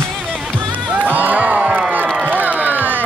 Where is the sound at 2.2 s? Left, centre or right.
Right.